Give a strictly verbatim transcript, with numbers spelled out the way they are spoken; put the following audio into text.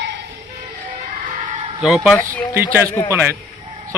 जवळपास तीस चाळीस कुपन आहेत.